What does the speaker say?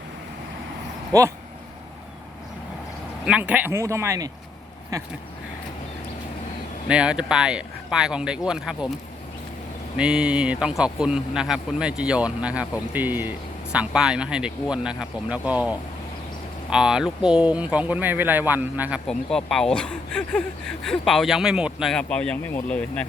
โอ้ นั่งแคะหูทำไมนี่ เนี่ยจะป้ายของเด็กอ้วนครับผม นี่ต้องขอบคุณนะครับ คุณแม่จียอนนะครับ ผมที่สั่งป้ายมาให้เด็กอ้วนนะครับ ผมแล้วก็ ลูกโป่งของคุณแม่วิไลวันนะครับ ผมก็เป่า เป่ายังไม่หมดนะครับ เป่ายังไม่หมดเลยนะ